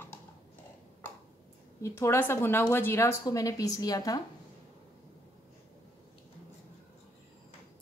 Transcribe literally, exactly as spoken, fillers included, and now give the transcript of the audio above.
ये थोड़ा सा भुना हुआ जीरा, उसको मैंने पीस लिया था।